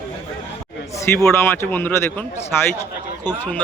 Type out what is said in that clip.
শিবরাম আছে বন্ধুরা, দেখুন সাইজ খুব সুন্দর।